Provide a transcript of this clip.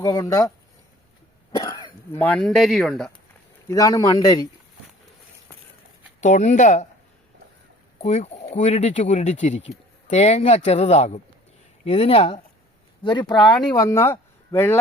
രോഗമുണ്ട്, മണ്ടരിയുണ്ട്. ഇതാണ് മണ്ടരി. തൊണ്ട് കുരുടിച്ച് കുരുടിച്ചിരിക്കും, തേങ്ങ ചെറുതാകും. ഇതൊരു പ്രാണി വന്ന് വെള്ള.